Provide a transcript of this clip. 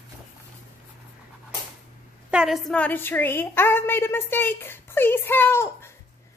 That is not a tree. I have made a mistake. Please help.